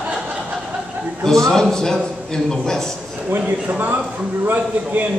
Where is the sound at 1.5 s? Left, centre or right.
Centre.